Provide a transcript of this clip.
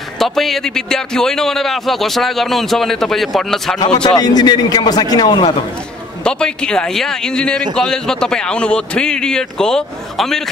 तपाईँ यदि विद्यार्थी होइन भनेर आफूलाई घोषणा गर्नुहुन्छ भने तपाईँले पढ्न छाड्नुहुन्छ। इन्जिनियरिङ क्याम्पसमा किन आउनुभयो तपाईँ? तपाईँ यहाँ इन्जिनियरिङ कलेजमा तपाईँ आउनुभयो, थ्री इडियटको अमिर।